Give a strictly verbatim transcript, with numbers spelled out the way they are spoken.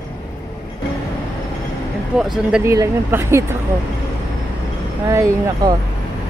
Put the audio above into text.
Yan po, sandali lang yung pakita ko. Ay, nako.